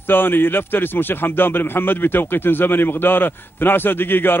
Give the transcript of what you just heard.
الثاني لفتة اسمه الشيخ حمدان بن محمد بتوقيت زمني مقداره 12 دقيقة.